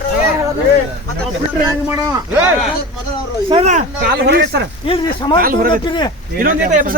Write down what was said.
ಬಿಟ್ರೆ ಹೆಂಗ್ ಮಾಡವ? ಸರ್. ಕಾಲು ಹೊರಗೆ ಸರ್. ಇಲ್ರಿ, ಸಮಾನ. ಇನ್ನೊಂದ್.